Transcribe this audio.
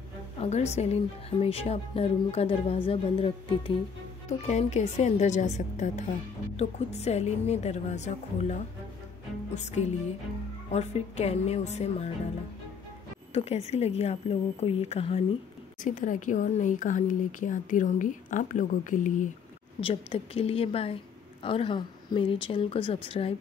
अगर सेलिन हमेशा अपना रूम का दरवाज़ा बंद रखती थी तो कैन कैसे अंदर जा सकता था? तो खुद सेलिन ने दरवाज़ा खोला उसके लिए और फिर कैन ने उसे मार डाला। तो कैसी लगी आप लोगों को ये कहानी? इसी तरह की और नई कहानी लेके आती रहूँगी आप लोगों के लिए। जब तक के लिए बाय। और हाँ, मेरे चैनल को सब्सक्राइब।